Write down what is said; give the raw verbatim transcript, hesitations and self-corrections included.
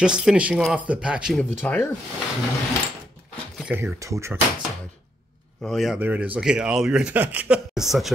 Just finishing off the patching of the tire. I think I hear a tow truck outside. Oh yeah, there it is. Okay, I'll be right back. It's such a